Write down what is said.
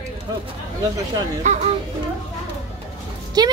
Oh, that's what Sean is. Give me.